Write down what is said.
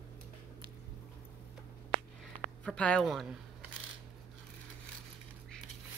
For pile one.